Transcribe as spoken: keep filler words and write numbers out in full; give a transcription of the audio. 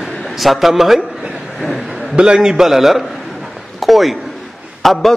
ሳታማኸኝ ብላኝ ይባላል አይደል? ቆይ አባቱ።